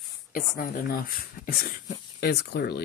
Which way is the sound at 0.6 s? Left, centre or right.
Left.